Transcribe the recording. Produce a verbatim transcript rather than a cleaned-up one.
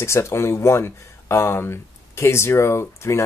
Except only one, um, K zero three nine.